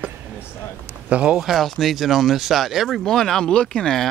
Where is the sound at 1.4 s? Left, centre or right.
Centre.